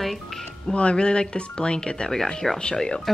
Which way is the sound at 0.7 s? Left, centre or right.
Left.